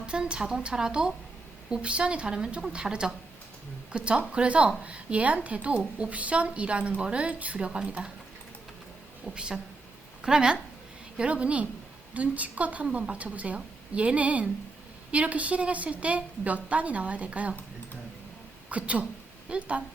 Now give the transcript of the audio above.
같은 자동차라도 옵션이 다르면 조금 다르죠. 그쵸? 그래서 얘한테도 옵션이라는 거를 주려고 합니다. 옵션. 그러면 여러분이 눈치껏 한번 맞춰보세요. 얘는 이렇게 실행했을 때 몇 단이 나와야 될까요? 일단. 그쵸? 1단.